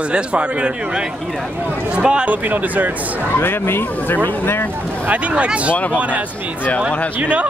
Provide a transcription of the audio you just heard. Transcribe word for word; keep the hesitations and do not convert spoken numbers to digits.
This popular. We're gonna do, right? Spot Filipino desserts. Do they have meat? Is there meat in there? I think like one, one has, has meat. Yeah, one, one has meat. You know?